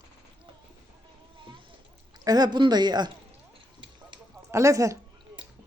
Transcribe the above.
Efe bunu da ye. Al. Al Efe.